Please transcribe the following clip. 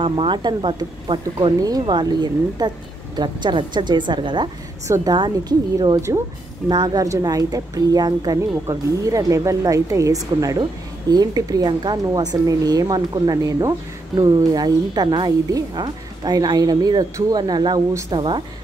మాటను పట్టుకొని వాళ్ళు ఎంత రచ్చ రచ్చ చేశారు కదా. సో దానికి ఈరోజు నాగార్జున అయితే ప్రియాంకని ఒక వీర లెవెల్లో అయితే వేసుకున్నాడు. ఏంటి ప్రియాంక, నువ్వు అసలు నేను ఏమనుకున్నా, నువ్వు ఇంతనా ఇది, ఆయన మీద తూ అని అలా ఊస్తావా?